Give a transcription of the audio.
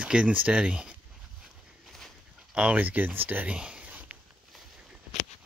Good and steady. Always good and steady.